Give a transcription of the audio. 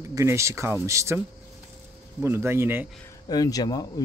Güneşlik almıştım. Bunu da yine ön cama.